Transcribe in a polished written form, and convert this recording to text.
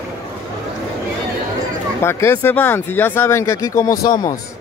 ¿Para qué se van si ya saben que aquí como somos?